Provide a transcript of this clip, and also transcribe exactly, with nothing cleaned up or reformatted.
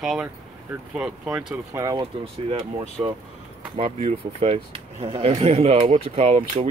Color. Here, point to the plant. I want them to see that more so. My beautiful face. And then uh, what you call them. So we.